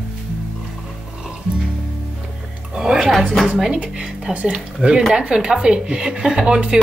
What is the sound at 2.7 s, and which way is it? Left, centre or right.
Music, centre.